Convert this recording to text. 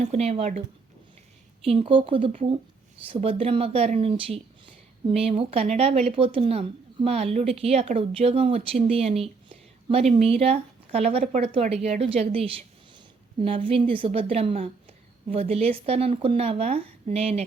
అనుకునేవాడు. ఇంకో కుదుపు సుభద్రమ్మ గారి నుంచి. మేము కెనడా వెళ్ళిపోతున్నాం, మా అల్లుడికి అక్కడ ఉద్యోగం వచ్చింది అని. మరి మీరా? కలవరపడుతూ అడిగాడు జగదీష్. నవ్వింది సుభద్రమ్మ. వదిలేస్తాననుకున్నావా?